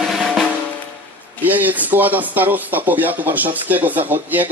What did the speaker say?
Wieniec składa starosta powiatu warszawskiego zachodniego.